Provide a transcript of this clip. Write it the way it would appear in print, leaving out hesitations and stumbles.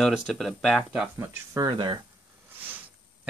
Noticed it, but it backed off much further.